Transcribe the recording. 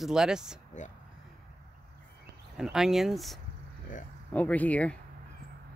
Lettuce. Yeah. And onions. Yeah. Over here.